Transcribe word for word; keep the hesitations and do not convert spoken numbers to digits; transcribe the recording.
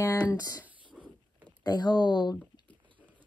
And they hold